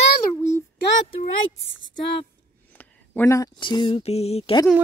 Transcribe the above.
We've got the right stuff. We're not to be getting.